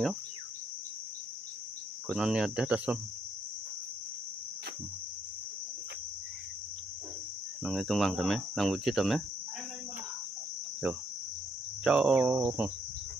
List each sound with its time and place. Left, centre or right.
2.0 s speech: centre
7.6 s speech: centre
11.8 s speech: centre